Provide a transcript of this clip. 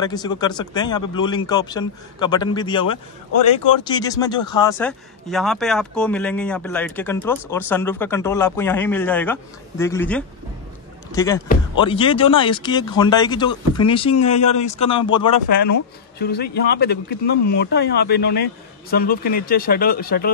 किसी को कर सकते हैं। यहाँ पे ब्लू लिंक का ऑप्शन का बटन भी दिया हुआ है। और एक और चीज़ इसमें जो खास है, यहाँ पे आपको मिलेंगे यहाँ पे लाइट के कंट्रोल्स और सनरूफ का कंट्रोल आपको यहाँ ही मिल जाएगा, देख लीजिए, ठीक है। और ये जो ना इसकी एक हुंडई की जो फिनिशिंग है यार, इसका ना मैं बहुत बड़ा फ़ैन हूँ शुरू से। यहाँ पे देखो कितना मोटा यहाँ पे इन्होंने सनरूफ के नीचे शटल।